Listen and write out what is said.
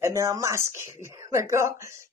Elle met un masque, d'accord?